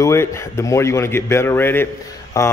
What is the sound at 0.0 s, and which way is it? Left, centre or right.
A man's voice, centre.